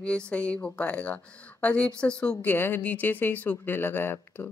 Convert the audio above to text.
ये सही हो पाएगा। अजीब सा सूख गया है, नीचे से ही सूखने लगा है अब तो।